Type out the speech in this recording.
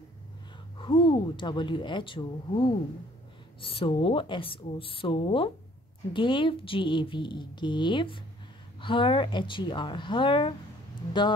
Who, W-H-O, who. So, S-O, so. Gave, G-A-V-E, gave. Her, H-E-R, her. The,